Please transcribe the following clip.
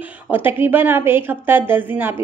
और तकरीबन आप एक हफ़्ता 10 दिन आप।